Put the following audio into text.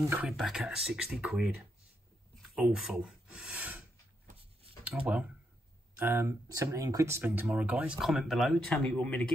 Quid back out of 60 quid. Awful. Oh well. 17 quid to spend tomorrow, guys. Comment below. Tell me what you want me to get.